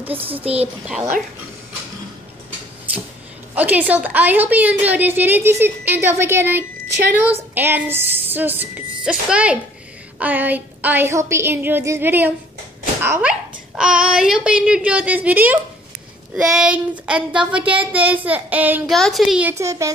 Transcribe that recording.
This is the propeller. Okay, so I hope you enjoyed this video. This is, and don't forget my channels and subscribe. I hope you enjoyed this video. Alright, I hope you enjoyed this video. Thanks, and don't forget this, and go to the YouTube and